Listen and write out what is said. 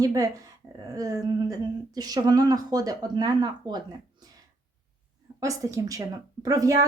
Ніби що воно находить одне на одне. Ось таким чином.